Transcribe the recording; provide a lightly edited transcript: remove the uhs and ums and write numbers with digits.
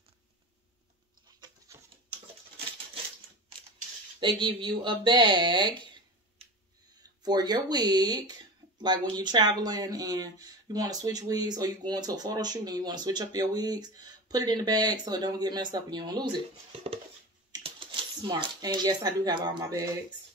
They give you a bag for your wig. Like when you're traveling and you want to switch wigs, or you going to a photo shoot and you want to switch up your wigs, put it in the bag so it don't get messed up and you don't lose it. Smart. And yes, I do have all my bags.